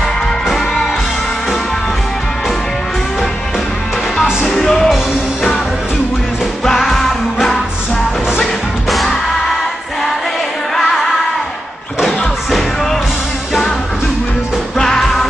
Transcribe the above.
I said all you gotta do is ride, ride, Sally. Sing it. Ride, Sally, ride. I said all you gotta do is ride.